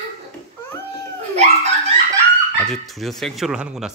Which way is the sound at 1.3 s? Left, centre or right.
Right.